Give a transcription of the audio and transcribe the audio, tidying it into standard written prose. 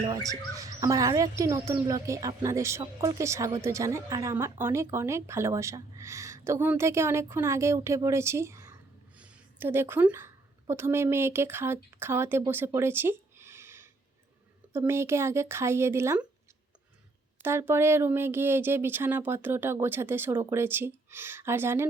আছি। আমার আরও একটি নতুন ব্লগে আপনাদের সকলকে স্বাগত জানাই আর আমার অনেক অনেক ভালোবাসা। তো ঘুম থেকে অনেকক্ষণ আগে উঠে পড়েছি। তো দেখুন, প্রথমে মেয়েকে খাওয়াতে বসে পড়েছি। তো মেয়েকে আগে খাইয়ে দিলাম, তারপরে রুমে গিয়ে এই যে বিছানাপত্রটা গোছাতে শুরু করেছি। আর জানেন,